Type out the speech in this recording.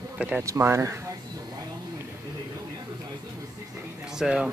But that's minor. So.